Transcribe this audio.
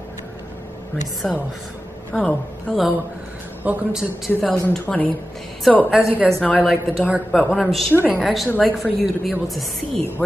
Myself. Oh, hello. Welcome to 2020. So as you guys know, I like the dark, but when I'm shooting, I actually like for you to be able to see.